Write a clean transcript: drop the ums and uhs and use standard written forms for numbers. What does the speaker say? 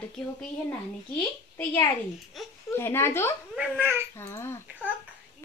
की हो गई है नहाने की तैयारी, है ना आदू? हाँ।